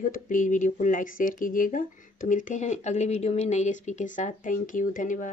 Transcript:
हो तो please video को लाइक शेयर कीजिएगा। तो मिलते हैं अगले वीडियो में नई रेसिपी के साथ। Thank you, धन्यवाद।